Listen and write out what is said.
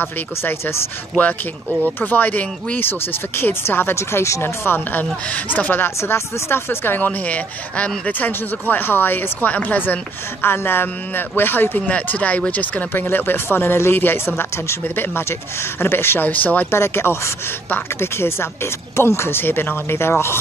Legal status working or providing resources for kids to have education and fun and stuff like that. So that's the stuff that's going on here. The tensions are quite high, it's quite unpleasant, and we're hoping that today we're just going to bring a little bit of fun and alleviate some of that tension with a bit of magic and a bit of show. So I'd better get off back because it's bonkers here behind me. There are